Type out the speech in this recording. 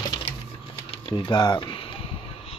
We got.